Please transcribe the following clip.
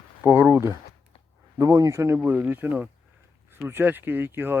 По груди. Думав, нічого не буде. Дивіться, ну, стручечки які гарні.